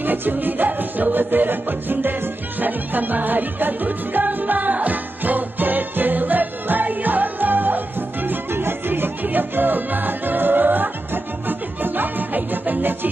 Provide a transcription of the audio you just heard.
Шарика, Марика, дудка.